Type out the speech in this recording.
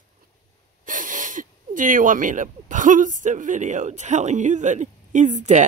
Do you want me to post a video telling you that he's dead?